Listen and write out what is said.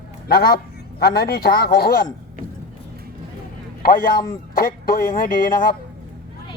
นะครับคันไหนที่ช้ากว่าเพื่อน พยายามเช็คตัวเองให้ดีนะครับ